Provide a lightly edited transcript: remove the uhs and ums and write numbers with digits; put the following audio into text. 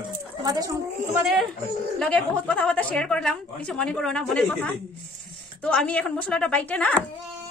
তোমাদের লগে বহুত কথাবার্তা শেয়ার করলাম, কিছু মনে করো না মনের কথা। তো আমি এখন মশলাটা বাইটে না।